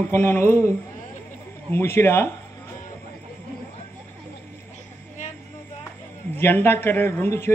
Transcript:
అనుకున్నాను ముసిరా జెండా కర్ర రెండు.